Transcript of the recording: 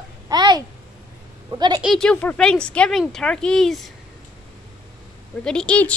Hey, we're gonna eat you for Thanksgiving, turkeys. We're gonna eat